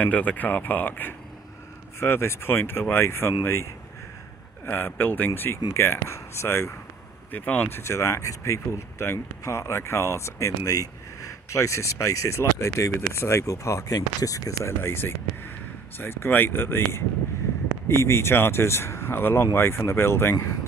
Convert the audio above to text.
End of the car park, furthest point away from the buildings you can get. So the advantage of that is people don't park their cars in the closest spaces like they do with the disabled parking just because they're lazy. So it's great that the EV chargers are a long way from the building.